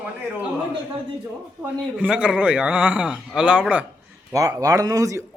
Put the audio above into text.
Comment કરી દેજો તો નહીં. નકર રોય. હા, અલા આપડા વાળનું.